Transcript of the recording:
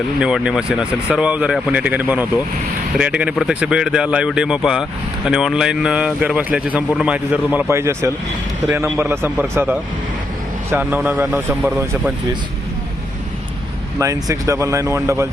निवडणी machine असेल, सर्व अवजारे आपण या ठिकाणी बनवतो. तर या ठिकाणी प्रत्यक्ष भेट द्या, लाईव्ह डेमो पहा आणि ऑनलाईन घरबसल्याची संपूर्ण माहिती जर तुम्हाला पाहिजे असेल तर या नंबरला संपर्क साधा, 9699100225, 96991 00.